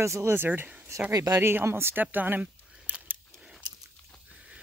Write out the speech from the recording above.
Goes a lizard. Sorry, buddy. Almost stepped on him.